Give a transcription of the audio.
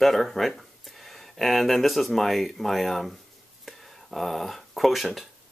Better, right? And then this is my quotient.